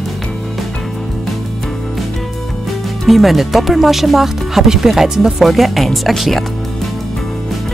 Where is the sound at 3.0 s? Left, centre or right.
Centre.